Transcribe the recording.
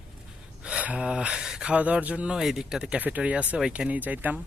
খাওয়া দাওয়ার জন্য এই দিকটাতে ক্যাফেটেরিয়া আছে, ওইখানেই যাইতাম।